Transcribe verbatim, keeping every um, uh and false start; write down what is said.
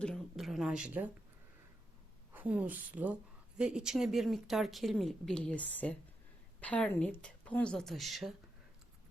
Drenajlı, humuslu ve içine bir miktar kil bilyesi, perlit, ponza taşı.